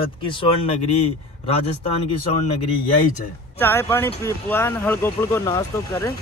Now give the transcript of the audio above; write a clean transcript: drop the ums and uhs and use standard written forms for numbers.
की स्वर्ण नगरी, राजस्थान की स्वर्ण नगरी यही है। चाय पानी पी पुआन हल्को फुल्को नाश्तो करे।